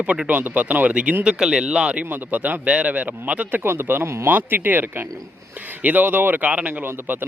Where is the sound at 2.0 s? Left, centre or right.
Right.